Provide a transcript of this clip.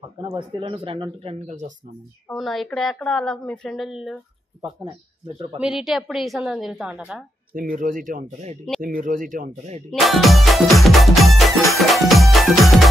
పక్కన బస్తీలోని ఫ్రెండ్ ఉంటే ఫ్రెండ్ కలిసి వస్తున్నాను. అవునా? ఇక్కడ ఎక్కడ అలా మీ ఫ్రెండ్ ఇల్లు? పక్కనే మెట్రో పక్కన. మీరు ఇటే ఎప్పుడు ఈ సందర్భం తిరుగుతా ఉంటారా? మీరు రోజు ఇటే ఉంటారా? మీరు రోజు ఇటే ఉంటారా?